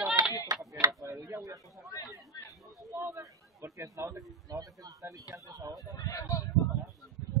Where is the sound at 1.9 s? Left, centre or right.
Left.